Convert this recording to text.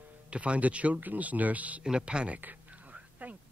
To find the children's nurse in a panic. Oh, thank